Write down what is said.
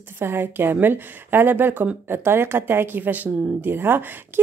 نستفها كامل. على بالكم الطريقة تاعي كيفاش نديرها. كي.